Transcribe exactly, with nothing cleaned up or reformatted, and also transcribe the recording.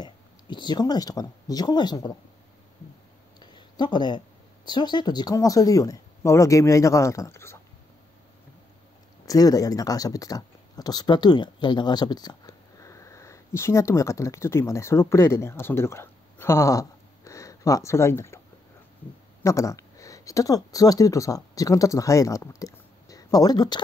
いちじかんぐらいしたかな？ にじかんぐらいしたのかな？なんかね、通話してると時間忘れるよね。まあ俺はゲームやりながらだったんだけどさ。ゼルダやりながら喋ってた。あとスプラトゥーンやりながら喋ってた。一緒にやってもよかったんだけど、ちょっと今ね、ソロプレイでね、遊んでるから。ははは。まあ、それはいいんだけど。なんかな、人と通話してるとさ、時間経つの早いなと思って。まあ俺どっちか。